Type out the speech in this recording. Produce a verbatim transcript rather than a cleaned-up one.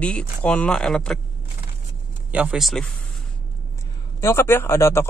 Di Kona Electric yang facelift. Ini lengkap ya, ada auto.